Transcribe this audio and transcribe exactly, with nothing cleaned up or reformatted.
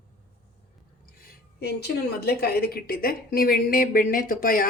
ಹೆಂಚು ನಾನು ಮೊದಲೇ ಕಾಯೋದಕ್ಕಿಟ್ಟಿದ್ದೆ. ನೀವು ಎಣ್ಣೆ, ಬೆಣ್ಣೆ, ತುಪ್ಪ ಯಾವ.